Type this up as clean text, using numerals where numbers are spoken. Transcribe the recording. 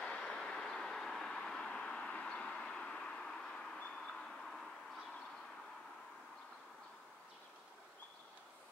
(no speech)